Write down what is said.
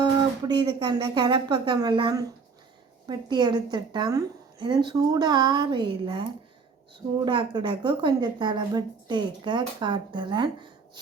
இப்படி இருக்கு அந்த கரைப்பக்கமெல்லாம் வெட்டி எடுத்துட்டோம். இது சூடாக ஆறையில் சூடாக கிடக்கு. கொஞ்சம் தலை வெட்டேக்க காட்டுறேன்.